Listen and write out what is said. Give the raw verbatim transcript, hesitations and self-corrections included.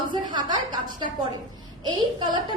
ব্লাউজের হাতায় কাজটা পড়ে। এই কালারটা।